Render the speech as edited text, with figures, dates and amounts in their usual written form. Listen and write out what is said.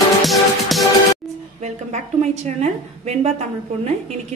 Welcome back to my channel Venba Tamil Ponnu. இன்னைக்கு